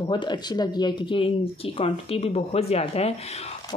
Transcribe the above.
बहुत अच्छी लगी है क्योंकि इनकी क्वांटिटी भी बहुत ज़्यादा है।